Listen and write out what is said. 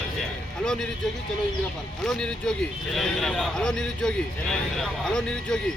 Hello నిరుద్యోగి, చలో Indira park. Hello నిరుద్యోగి, హలో నిరుద్యోగి, హలో నిరుద్యోగి.